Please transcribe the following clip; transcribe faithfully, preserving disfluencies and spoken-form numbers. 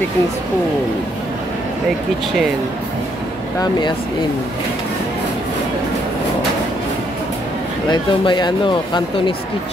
Chicken spoon. May kitchen. Dami as in. Oh. Ito may ano, Cantonese kitchen.